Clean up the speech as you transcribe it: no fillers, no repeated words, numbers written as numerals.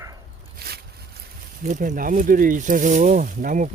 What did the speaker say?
옆에 나무들이 있어서 나무.